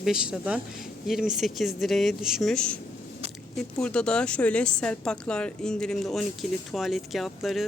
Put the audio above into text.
5 liradan 28 liraya düşmüş. Evet, burada da şöyle selpaklar indirimde 12'li tuvalet kağıtları.